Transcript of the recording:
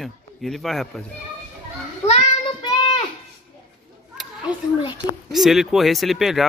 E ele vai, rapaziada. Lá no pé! Aí esse moleque. Se ele corresse, ele pegava.